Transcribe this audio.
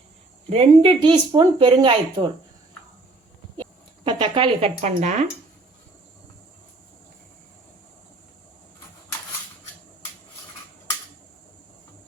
2 teaspoon பெருங்காயத்தூள். இப்போ தக்காளி கட் பண்ணலாம்.